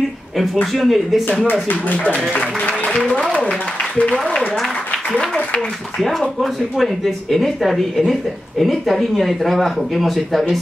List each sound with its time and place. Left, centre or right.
0.7 s speech: centre
1.5 s speech: left
2.3 s music: left
5.9 s speech: centre